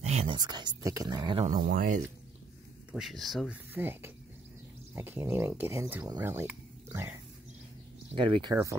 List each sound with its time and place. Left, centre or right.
0.0 s speech: right
1.5 s speech: right
2.9 s speech: centre
8.1 s speech: centre